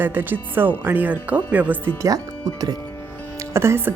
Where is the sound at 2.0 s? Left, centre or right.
Right.